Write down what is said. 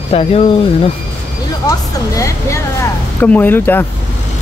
Tại theo nó. Có mùi lúc chả.